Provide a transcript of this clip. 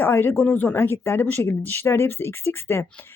Ayrı gonozom erkeklerde bu şekilde. Dişilerde hepsi XX de.